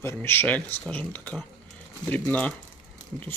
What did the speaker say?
Вермішель, скажімо, така дрібна. Тут.